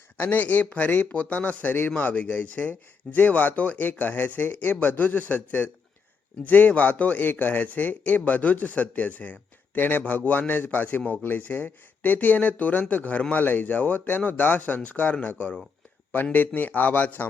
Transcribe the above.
અને એ ફરી પોતાના શરીરમાં આવી ગઈ છે. જે વાતો એ કહે છે એ બધું જ સત્ય, જે વાતો એ કહે છે એ બધું જ સત્ય છે. તેણે ભગવાનને જ પાછી મોકલી છે. તેથી એને તુરંત ઘરમાં લઈ જાઓ, તેનો દાહ સંસ્કાર ન કરો. પંડિતની આ વાત.